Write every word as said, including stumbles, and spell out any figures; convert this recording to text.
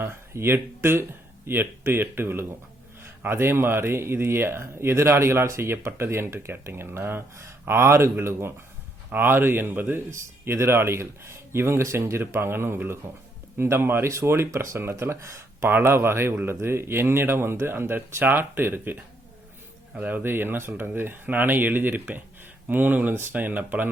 எட்டு எட்டு எட்டு விழுகும். அதே மாதிரி இது எ- எதிராளிகளால் செய்யப்பட்டது என்று கேட்டிங்கன்னா ஆறு விழுகும். ஆறு என்பது எதிராளிகள் இவங்க செஞ்சிருப்பாங்கன்னு விழுகும். இந்த மாதிரி சோழி பிரசன்னத்தில் பல வகை உள்ளது. என்னிடம் வந்து அந்த சார்ட்டு இருக்குது. அதாவது என்ன சொல்கிறது, நானே எழுதியிருப்பேன். மூணு விழுந்துச்சுன்னா என்ன பலன்.